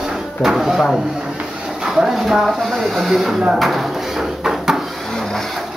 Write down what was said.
75. Wala, hindi makakasabay eh. Pag di sila. Ano ba?